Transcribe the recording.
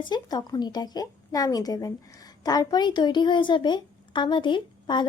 তখন এটাকে নামিয়ে দেবেন। তারপরেই তৈরি হয়ে যাবে আমাদের পালং।